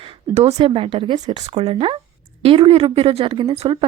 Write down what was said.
ದೋಸೆ ಬ್ಯಾಟರ್ಗೆ ಸೇರಿಸ್ಕೊಳ್ಳೋಣ. ಈರುಳ್ಳಿ ರುಬ್ಬಿರೋ ಜಾರ್ಗೆ ಸ್ವಲ್ಪ.